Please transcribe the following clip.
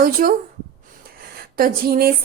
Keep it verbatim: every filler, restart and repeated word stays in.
છું. તો જીનેશ.